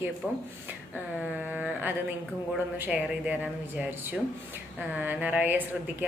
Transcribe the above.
നോക്കിയപ്പം അത് നിങ്ങൾക്കും കൂടെ ഒന്ന് ഷെയർ ചെയ്ത് തരാമെന്ന് വിചാരിച്ചു. നിറയെ ശ്രദ്ധിക്കുക.